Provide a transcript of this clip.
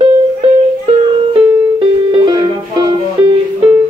Okay, my phone going dead.